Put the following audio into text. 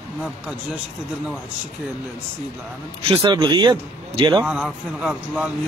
ما بقات جاش حتى درنا واحد الشكاية للسيد العامل. شنو سبب الغياب ديالها؟ ما نعرف فين غابت الله.